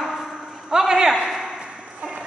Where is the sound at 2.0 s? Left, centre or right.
Right.